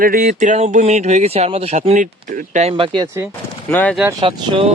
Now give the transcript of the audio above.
Already 93 minute হয়ে গেছে, আর মাত্র 7 মিনিট টাইম বাকি আছে। 9700।